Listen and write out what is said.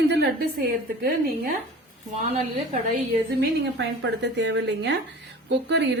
இந்த லட்டு செய்யறதுக்கு நீங்க வானொலியில கடாய் எதுவுமே நீங்க பயன்படுத்த தேவையில்லைங்க. குக்கர்.